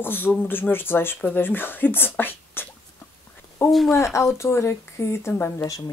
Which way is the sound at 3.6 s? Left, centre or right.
Centre.